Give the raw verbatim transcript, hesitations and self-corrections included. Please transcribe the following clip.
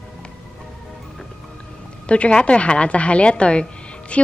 到最後一對鞋啦，就係呢一對超。